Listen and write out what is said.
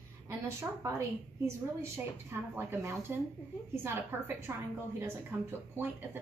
And the shark body, he's really shaped kind of like a mountain. He's not a perfect triangle. He doesn't come to a point at the